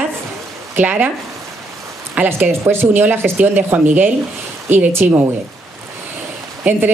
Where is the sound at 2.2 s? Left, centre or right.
Right.